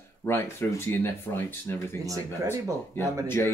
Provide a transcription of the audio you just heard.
Right through to your nephrites and everything like that. It's incredible. Yeah,